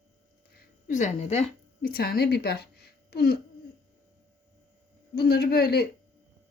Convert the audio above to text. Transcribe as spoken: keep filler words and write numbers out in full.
Üzerine de bir tane biber. Bun, bunları böyle.